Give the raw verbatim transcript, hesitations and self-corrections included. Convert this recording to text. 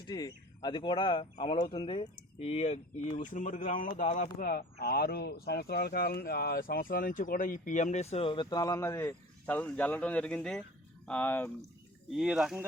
అది కూడా అమలవుతుంది. ఈ ఈ ఉసురుమర్రు గ్రామంలో దాదాపుగా ఆరు సంవత్సరాల కాలం ఆ సంవత్సరాల నుంచి కూడా ఈ పిఎండిఎస్ విత్తనాలు అన్నది చల్ల జల్లడం జరిగింది. ఆ, ఈ రకంగా.